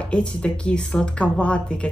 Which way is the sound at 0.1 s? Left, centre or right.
Left.